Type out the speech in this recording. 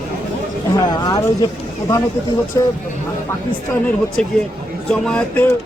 হ্যাঁ, আর ওই যে প্রধান অতিথি হচ্ছে পাকিস্তানের হচ্ছে গিয়ে জমায়েতে।